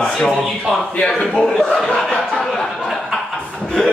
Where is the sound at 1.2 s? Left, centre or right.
Centre.